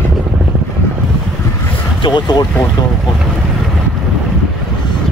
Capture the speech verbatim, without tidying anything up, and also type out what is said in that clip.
ចូលចូលចូលចូលចូល។